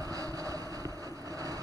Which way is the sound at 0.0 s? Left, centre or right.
Right.